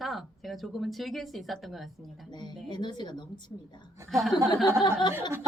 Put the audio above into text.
제가 조금은 즐길 수 있었던 것 같습니다. 네, 에너지가 넘칩니다.